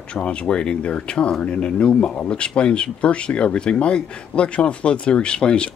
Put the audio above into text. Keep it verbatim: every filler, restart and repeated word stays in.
Electrons waiting their turn in a new model explains virtually everything. My electron flood theory explains